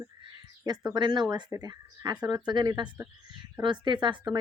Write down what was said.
तोपर्यंत 9 वाजते त्या. असं रोजचं गणित असतं, रोज तेच असतं.